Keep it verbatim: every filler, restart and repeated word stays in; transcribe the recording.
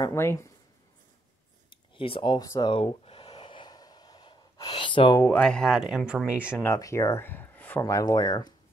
Currently, he's also, so I had information up here for my lawyer.